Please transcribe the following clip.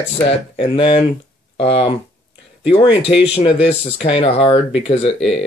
Set, and then the orientation of this is kind of hard because